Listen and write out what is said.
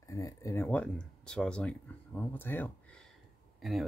And it wasn't. So I was like, well, what the hell? And it